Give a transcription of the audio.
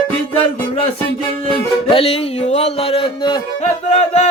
Bizler kurasın gülüm. Elin yuvalarını. Hep beraber.